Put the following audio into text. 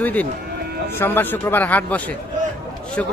দুই দিন, সোমবার শুক্রবার হাট বসে।